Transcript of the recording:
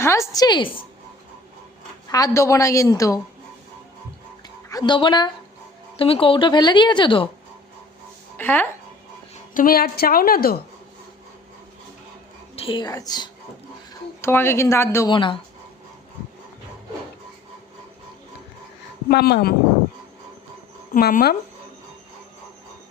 হাসছিস? হাত দেবো না কিন্তু, হাত দেবো না। তুমি কৌটো ফেলে দিয়েছো তো? হ্যাঁ, তুমি আর চাও না তো? ঠিক আছে, তোমাকে কিন্তু আর দেবো না। মামাম, মামাম।